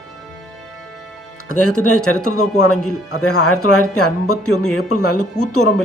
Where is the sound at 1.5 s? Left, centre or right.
Left.